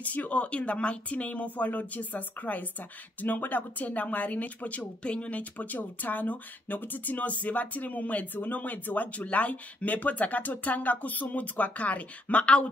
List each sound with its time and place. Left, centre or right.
0.0 s speech: left